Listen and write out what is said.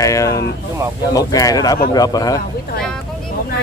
Một ngày nó đã bông rộp rồi hả? Dạ, con đi một ngày.